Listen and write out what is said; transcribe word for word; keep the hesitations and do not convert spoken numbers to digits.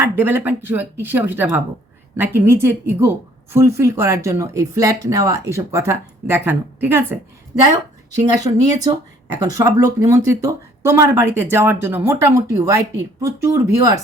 Development কিসে কিসে হবে সেটা ভাবো, নাকি নিজের ইগো ফুলফিল করার জন্য এই ফ্ল্যাট নেওয়া, এইসব কথা দেখানো, ঠিক আছে? যাই হোক, সিংহাসন নিয়েছো, এখন সব লোক নিমন্ত্রিত তোমার বাড়িতে যাওয়ার জন্য। মোটামুটি ওয়াইটির প্রচুর ভিউয়ার্স।